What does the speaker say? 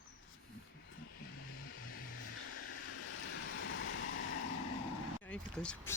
Ike